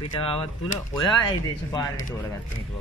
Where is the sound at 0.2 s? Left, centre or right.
Centre.